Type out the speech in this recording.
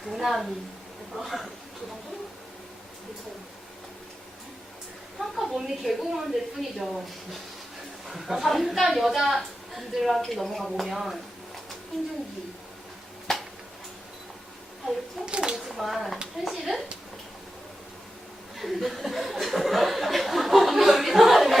모나미. 한껏 몸이 개그우먼들 뿐이죠. 잠깐 여자분들한테 넘어가 보면 송중기 다 이렇게 통통 오지만 현실은?